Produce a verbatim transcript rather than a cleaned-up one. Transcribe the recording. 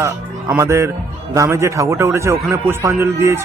আমাদের গ্রামে যে ঠাকুরটা উঠেছে ওখানে পুষ্পাঞ্জলি দিয়েছি।